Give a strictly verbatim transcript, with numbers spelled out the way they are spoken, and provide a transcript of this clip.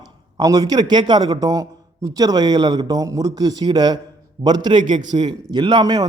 அவங்க விற்கிற கேக்காக இருக்கட்டும், மிக்சர் வகைகளாக இருக்கட்டும், முறுக்கு, சீடை, பர்த்டே கேக்ஸு எல்லாமே வந்து.